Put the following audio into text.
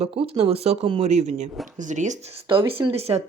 Кут на високому рівні. Зріст 180.